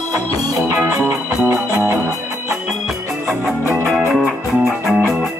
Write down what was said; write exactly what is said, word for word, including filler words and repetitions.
(no speech)